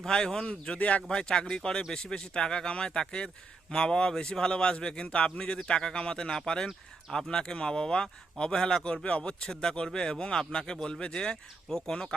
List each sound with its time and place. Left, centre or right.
0.0 s a man's voice: centre
1.0 s a man's voice: centre